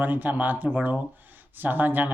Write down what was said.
ತ್ವರಿತ ಮಾತುಗಳು, ಸಹಜ.